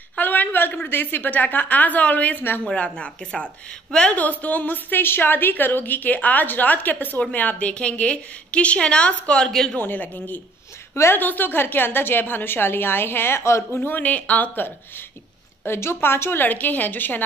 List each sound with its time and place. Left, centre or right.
0.2 s a sound: left
0.8 s a woman's voice: left; by 4.2 s centre
4.2 s a woman's voice: left
9.5 s speech: centre
9.8 s a woman's voice: left
13.7 s a woman's voice: left
15.6 s a woman's voice: left